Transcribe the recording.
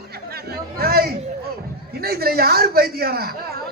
ஏய், என்ன இதுல யாரு பைத்தியக்காரன்?